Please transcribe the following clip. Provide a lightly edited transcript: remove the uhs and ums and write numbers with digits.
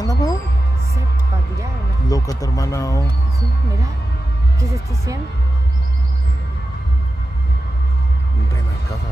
Sepa diablo. Loca tu hermana, oh. Sí, mira. ¿Qué se está haciendo? Ven a casa.